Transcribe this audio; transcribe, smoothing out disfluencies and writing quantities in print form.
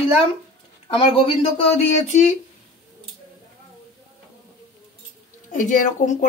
দিলাম, আমার গোবিন্দকেও দিয়েছি। এই যে এরকম করে।